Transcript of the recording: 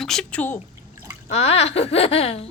60초. 아.